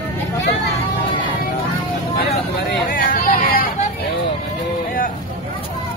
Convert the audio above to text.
Satu baris. Ayo, maju.